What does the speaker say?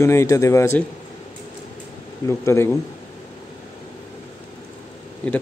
এইটা দেওয়া আছে, লুকটা দেখুন। এটা।